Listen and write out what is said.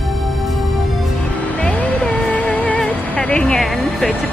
Made it! Heading in. Going to